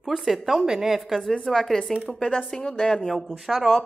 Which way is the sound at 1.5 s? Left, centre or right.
Centre.